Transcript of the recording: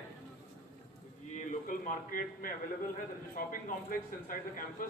ये local market में available है। There is shopping complex inside the campus.